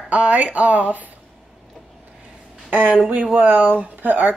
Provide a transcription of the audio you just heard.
Eye off, and we will put our